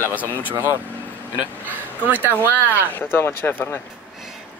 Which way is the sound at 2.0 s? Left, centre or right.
Right.